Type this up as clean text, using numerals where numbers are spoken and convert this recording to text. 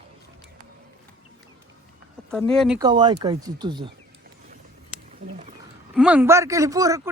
आता नेनी कवा ऐकायची तुझं? मग बारकेली पोरं.